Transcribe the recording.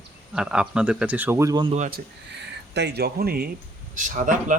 আর আপনাদের কাছে সবুজ বন্ধু আছে। তাই যখনই সাদা।